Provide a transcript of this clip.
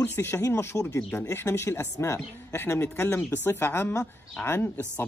كرسي شاهين مشهور جدا. إحنا مش الأسماء، إحنا بنتكلم بصفة عامة عن الصابون.